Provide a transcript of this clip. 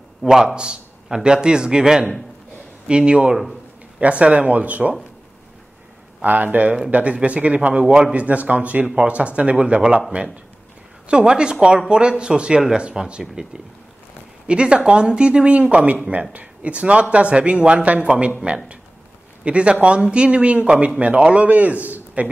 Words, and that is given in your SLM also, and that is basically from a World Business Council for Sustainable Development. So what is corporate social responsibility? It is a continuing commitment. It's not just having one-time commitment. It is a continuing commitment, always.